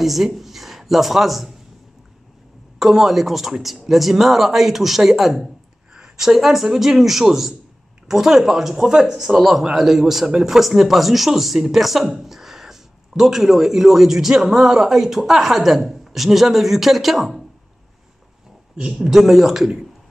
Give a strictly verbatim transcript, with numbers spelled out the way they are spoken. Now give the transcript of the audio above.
La phrase, comment elle est construite. Il a dit ما رأيت شيئا. شيئا, ça veut dire une chose. Pourtant, il parle du prophète, صلى الله عليه وسلم. Le prophète, ce n'est pas une chose, c'est une personne. Donc, il aurait, il aurait dû dire ما رأيت أحدا. Je n'ai jamais vu quelqu'un de meilleur que lui.